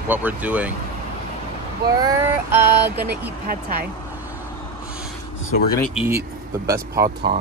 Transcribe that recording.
What we're doing? We're gonna eat pad thai. So we're gonna eat the best pad thai.